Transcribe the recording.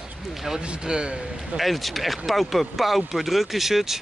Ja, wat is het? En het is echt pauper, pauper druk is het.